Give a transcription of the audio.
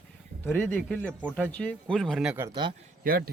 तरी देखील पोटाची कूस भरण्याकरता या.